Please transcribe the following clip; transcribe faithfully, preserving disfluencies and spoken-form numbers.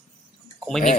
คงไม่มี